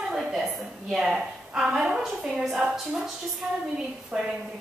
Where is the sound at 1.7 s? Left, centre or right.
Centre.